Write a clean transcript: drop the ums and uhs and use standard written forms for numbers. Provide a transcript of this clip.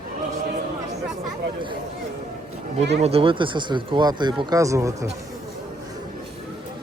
Будемо дивитися, слідкувати і показувати.